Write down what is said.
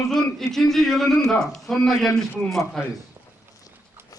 İkinci yılının da sonuna gelmiş bulunmaktayız.